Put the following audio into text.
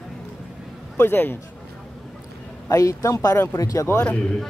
Pois é, gente. Aí estamos parando por aqui agora.